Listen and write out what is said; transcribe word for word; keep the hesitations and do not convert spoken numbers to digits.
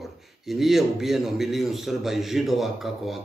I nije ubijeno milijun Srba i Židova kako vam.